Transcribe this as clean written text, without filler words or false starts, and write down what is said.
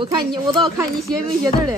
我看你，我倒看你写没写字嘞。